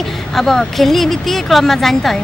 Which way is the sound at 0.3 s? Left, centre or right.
Centre.